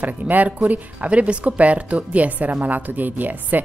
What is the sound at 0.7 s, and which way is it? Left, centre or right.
A woman's voice, right.